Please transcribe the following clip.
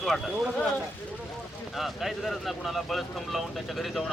वाटा. हा, काहीच गरज नाही कुणाला बळस्तंभ लावून त्यांच्या घरी जाऊन.